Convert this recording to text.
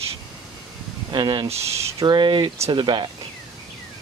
And then straight to the back.